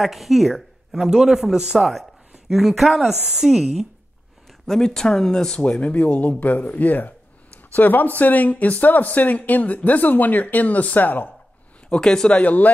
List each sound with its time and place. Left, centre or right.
0.0 s speech: centre
1.8 s speech: centre
2.3 s speech: centre
4.5 s speech: centre
5.6 s speech: left
11.9 s speech: centre
12.3 s speech: left